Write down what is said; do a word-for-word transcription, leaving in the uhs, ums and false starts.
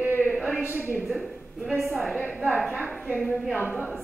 E, arayışa girdim vesaire derken kendimi bir anda